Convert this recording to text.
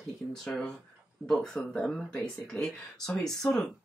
He can serve both of them, basically. So he's sort of